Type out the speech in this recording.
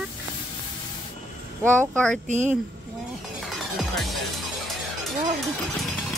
Wow, karting. Wow.